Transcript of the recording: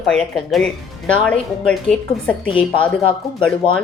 பழக்கங்கள் நாளை உங்கள் கேட்கும் சக்தியை பாதுகாக்கும் வலுவான.